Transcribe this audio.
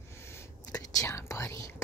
Good job, buddy.